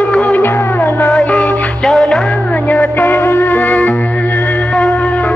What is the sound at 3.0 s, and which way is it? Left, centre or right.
Music, left.